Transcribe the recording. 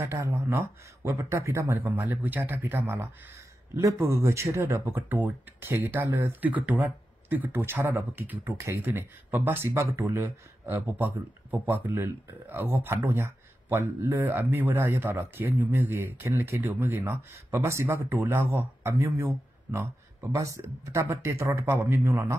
တၢ်လီၤနီၤ. ဝဲပတၢ်ဖံးတၢ်မၤန့ၣ် ပမၤလၢပကစၢ်တၢ်ဖံးတၢ်မၤလီၤ. လၢပဂဲၤဆၢထၢၣ်ဒီးပကတိၤခဲက့ၤတၢ်လၢသုကတိၤတၢ် သုကတိၤဆါတၢ်ဒီးပက့ၤကတိၤခဲက့ၤသုန့ၣ် ပဘၣ်စံးဘၣ်ကတိၤလၢ ပပှၤကလုာ်အဂီၢ်ဖးဒိၣ်ညါ, ပှၤလၢအမ့ၢ်ဝဲဒၣ်ယသးဒီး KNU မ့ၢ်ဂ့ၤ KNLA KNDO မ့ၢ်ဂ့ၤနီၤ, ပဘၣ်စံးဘၣ်ကတိၤလၢအဂီၢ်အမျိုးမျိုးနီၤ, ပဘၣ်တၢ်ဘၣ်တဲတရီတပါပှၤမျိုးမျိုးလီၤနီၤ.